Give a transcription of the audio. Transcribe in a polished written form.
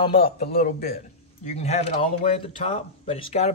Up a little bit. You can have it all the way at the top, but it's got to